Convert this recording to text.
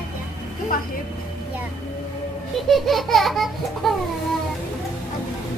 Itu pahit. Ya.